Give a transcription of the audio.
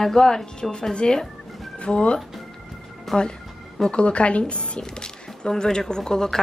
Agora, o que que eu vou fazer? Olha, vou colocar ali em cima. Vamos ver onde é que eu vou colocar.